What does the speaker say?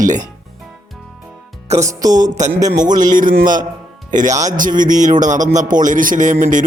ഇല്ലേ? ക്രിസ്തു തന്റെ മുകളിലിരുന്ന രാജ്യവിധിയിലൂടെ നടന്നപ്പോൾ യെരൂശലേമിന്റെ ഇരു